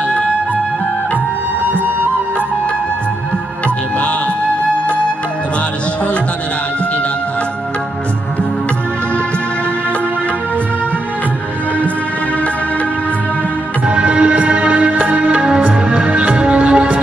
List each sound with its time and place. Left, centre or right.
13.8 s music: right
15.4 s music: centre